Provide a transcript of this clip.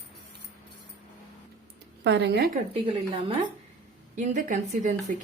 பாருங்க, கட்டிகள் இல்லாம இந்த கன்சிஸ்டன்சிக்கு.